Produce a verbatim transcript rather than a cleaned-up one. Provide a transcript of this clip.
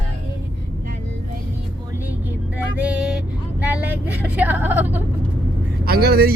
நல்வழி பொழிகின்றதே நலங்கள் யாவும். அங்கே தெரியும்.